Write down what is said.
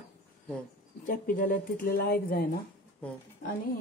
चेप्पी जाल्यार तितले लायक जायना. आनी.